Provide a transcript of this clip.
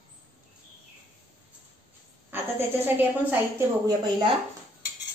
आता त्याच्यासाठी आपण साहित्य बघूया पहिला.